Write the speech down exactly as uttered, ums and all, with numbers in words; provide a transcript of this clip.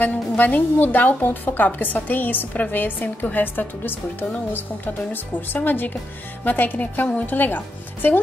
Não vai nem mudar o ponto focal, porque só tem isso pra ver, sendo que o resto tá tudo escuro. Então eu não uso o computador no escuro. Isso é uma dica, uma técnica muito legal. Segunda